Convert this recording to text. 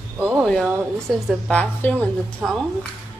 Oh, y'all, this is the bathroom in the town.